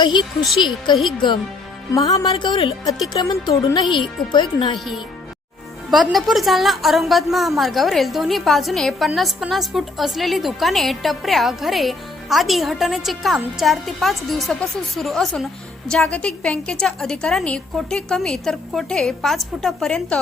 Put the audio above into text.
कही खुशी कही गम, महामार्गावरील अतिक्रमण तोडूनही उपयोग नाही. बदनापूर जालना औरंगाबाद महामार्गावरील दोन्ही बाजूने 50-50 फूट असलेली दुकाने, टपऱ्या, घरे आदी हटवण्याचे काम 4 ते 5 दिवसापासून सुरू असून जागतिक बँकेच्या अधिकाऱ्यांनी कोठे कमी तर कोठे 5 फुटापर्यंत.